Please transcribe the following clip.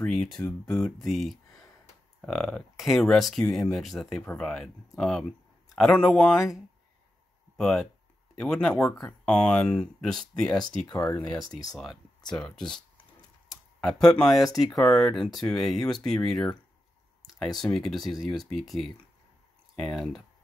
To boot the KRescue image that they provide. I don't know why, but it would not work on just the SD card and the SD slot. So just, I put my SD card into a USB reader. I assume you could just use a USB key, and